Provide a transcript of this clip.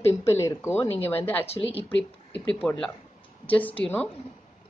Pimple இருக்கோ நீங்கள் வந்து ஆக்சுவலி இப்படி இப்படி போடலாம். Just you know.